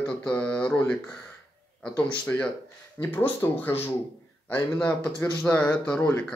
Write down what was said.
Этот ролик о том, что я не просто ухожу, а именно подтверждаю это роликом.